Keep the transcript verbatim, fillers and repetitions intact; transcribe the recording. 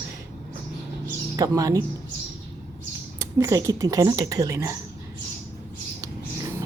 กลับมานี่ ไม่เคยคิดถึงใครนอกจากเธอเลยนะ